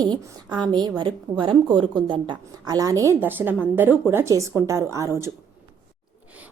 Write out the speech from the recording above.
ఆమె వరం కోరుకుందంట. అలానే దర్శనం అందరూ కూడా చేసుకుంటారు ఆ రోజు.